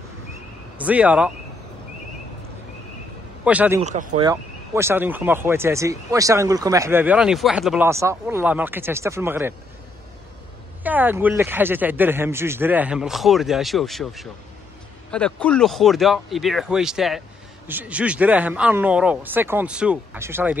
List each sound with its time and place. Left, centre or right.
0.7 s speech: centre
3.4 s speech: centre
3.8 s speech: right
4.3 s speech: centre
10.8 s speech: centre